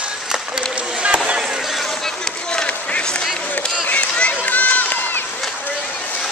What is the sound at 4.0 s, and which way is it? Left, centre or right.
Run, left.